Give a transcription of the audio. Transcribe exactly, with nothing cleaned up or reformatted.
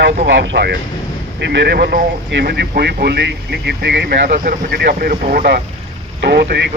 اوتھوں واپس آ گیا وی میرے ولوں ایویں دی کوئی بولی نہیں کیتی گئی۔ میں تاں صرف جیہڑی اپنی رپورٹ آ دو تاریخ۔